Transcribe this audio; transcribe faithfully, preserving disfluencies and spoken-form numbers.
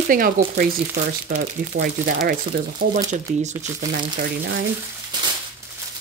Thing I'll go crazy first, but before I do that, all right, so there's a whole bunch of these, which is the nine thirty-nine.